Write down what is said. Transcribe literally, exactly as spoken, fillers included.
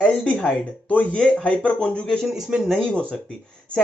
Aldehyde, तो ये hyper conjugation इसमें नहीं हो सकती।